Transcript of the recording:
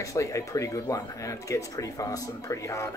Actually a pretty good one, and it gets pretty fast and pretty hard.